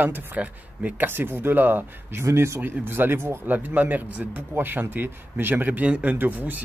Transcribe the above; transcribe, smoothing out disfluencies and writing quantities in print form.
Frère. Mais cassez-vous de là. Je venais sur, vous allez voir, la vie de ma mère, vous êtes beaucoup à chanter, mais j'aimerais bien un de vous.